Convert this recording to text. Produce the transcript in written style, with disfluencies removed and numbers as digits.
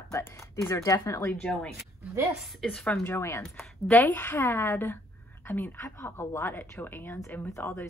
But these are definitely Joann's. This is from Joann's. They had, I mean, I bought a lot at Joann's, and with all those